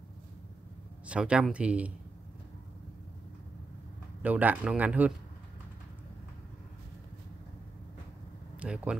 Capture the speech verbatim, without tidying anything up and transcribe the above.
sáu trăm thì đầu đạn nó ngắn hơn. Đấy, còn.